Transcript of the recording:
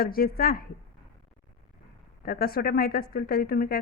गरजेचं आहे. तर कसोट्या माहीत असतील तरी तुम्ही काय.